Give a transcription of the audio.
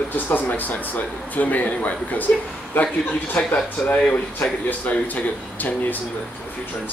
It just doesn't make sense, like, for me anyway, because you could take that today, or you could take it yesterday, or you could take it 10 years in the future and